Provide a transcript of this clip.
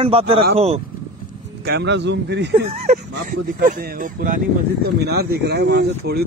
बातें रखो। Camera zoom करिए, आपको दिखाते हैं। वो पुरानी मस्जिद का मीनार दिख रहा है, वहाँ से थोड़ी।